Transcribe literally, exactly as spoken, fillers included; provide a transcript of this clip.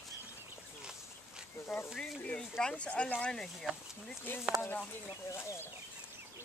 Da fliegen die ganz alleine hier. Mitten in der Nacht. Legen noch ihre Eier da.